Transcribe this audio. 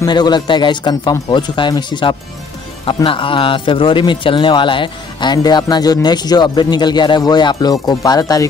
मेरे को लगता है गाइस कंफर्म हो चुका है मिस्ट्री शॉप अपना फरवरी में चलने वाला है। एंड अपना जो नेक्स्ट जो अपडेट निकल के आ रहा है वो है आप लोगों को 12 तारीख।